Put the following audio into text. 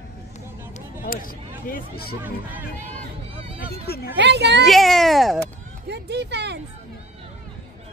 Oh, he's Sitting there. I think he never. There you go. Yeah! Good defense.